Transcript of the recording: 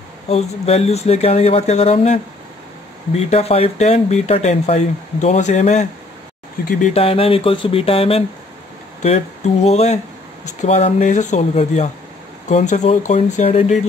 और उस वैल्यूज लेके आने के बाद क्या करा हमने, beta 5 10 beta 10 5 दोनों सेम है क्योंकि beta NM equals to beta MN, तो ये 2 हो गए। उसके बाद हमने इसे सोल्व कर दिया। कौन सी आइडेंटिटी?